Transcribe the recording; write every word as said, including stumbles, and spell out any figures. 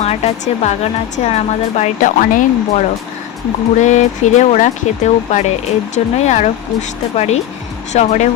মাঠ আছে, বাগান আছে, আর আমাদের বাড়িটা অনেক বড়, ঘুরে ফিরে ওরা খেতেও পারে, এর জন্যই আরও পুষতে পারি। শহরে।